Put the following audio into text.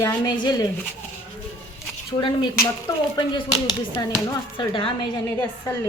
డ్యామేజే లేదు. చూడండి, మీకు మొత్తం ఓపెన్ చేసి కూడా చూపిస్తాను నేను. అస్సలు డ్యామేజ్ అనేది అస్సలు లేదు.